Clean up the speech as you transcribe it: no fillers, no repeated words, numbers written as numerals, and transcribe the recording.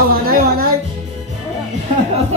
Wanay, wanay.